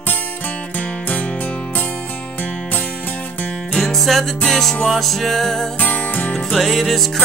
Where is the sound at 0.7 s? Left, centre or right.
Left.